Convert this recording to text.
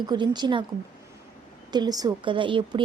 గురించి నాకు తెలుసు కదా, ఎప్పుడు.